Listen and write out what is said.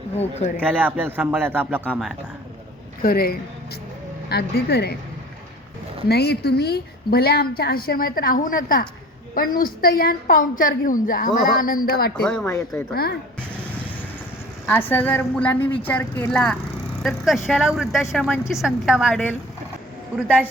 हो, खरं. त्याला आपल्याला सांभाळायचं आपलं काम आहे आता. खरंय, अगदी खरंय. नाही, तुम्ही भले आमच्या आश्रमात राहू नका, पण नुसतं या आणि पाहुणचार घेऊन जा, आम्हाला आनंद वाटेल. होय मा, येतो येतो. हा? असा जर मुलांनी विचार केला तर कशाला वृद्धाश्रमांची संख्या वाढेल? वृद्धाश्रम.